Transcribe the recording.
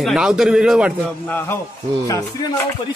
नाव तर वेगळं वाटतं. हो, शास्त्रीय नाव.